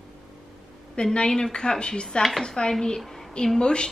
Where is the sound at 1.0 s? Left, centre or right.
Left.